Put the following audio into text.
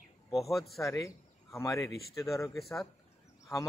बहुत सारे हमारे रिश्तेदारों के साथ, हम।